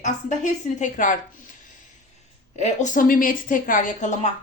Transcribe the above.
Aslında hepsini tekrar o samimiyeti tekrar yakalamak.